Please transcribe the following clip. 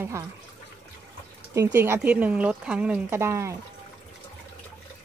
ค่ะ จริงๆอาทิตย์หนึ่งรดครั้งหนึ่งก็ได้